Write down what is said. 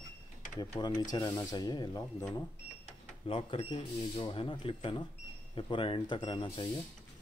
ये पूरा नीचे रहना चाहिए। ये लॉक दोनों लॉक करके ये जो है ना क्लिप है ना, ये पूरा एंड तक रहना चाहिए।